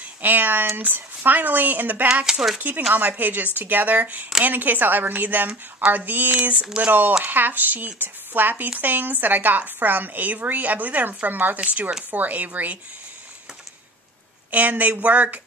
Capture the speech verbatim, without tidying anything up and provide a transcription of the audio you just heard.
And finally, in the back, sort of keeping all my pages together, and in case I'll ever need them, are these little half sheet flappy things that I got from Avery. I believe they're from Martha Stewart for Avery. And they work